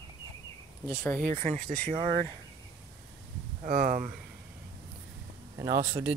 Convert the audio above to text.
Just right here, finished this yard. And also did